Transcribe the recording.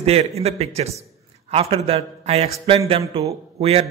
There in the pictures. After that, I explained them to we are.